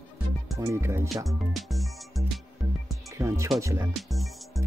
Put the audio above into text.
往里折一下，这样翘起来。